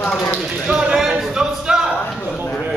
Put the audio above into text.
Go, Dance, don't stop.